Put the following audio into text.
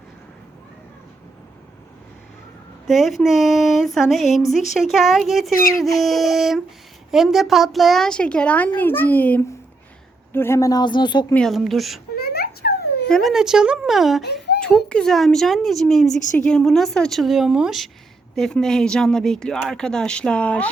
Defne, sana emzik şeker getirdim. Hem de patlayan şeker anneciğim. Dur hemen ağzına sokmayalım, dur. Hemen açalım mı? Çok güzelmiş anneciğim emzik şekerin. Bu nasıl açılıyormuş? Defne heyecanla bekliyor arkadaşlar.